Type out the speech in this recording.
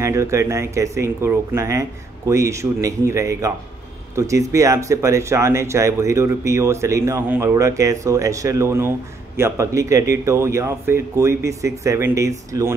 Handle करना है, कैसे इनको रोकना है, कोई इशू नहीं रहेगा। तो जिस भी ऐप से परेशान है, चाहे वो हीरो रुपी हो, सेलिना हो, अरोड़ा कैश हो, एशर लोन हो या पगली क्रेडिट हो, या फिर कोई भी 6-7 डेज़ लोन।